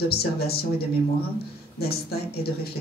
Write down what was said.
D'observation et de mémoire, d'instinct et de réflexion.